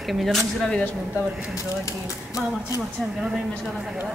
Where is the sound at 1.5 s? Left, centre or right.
Left.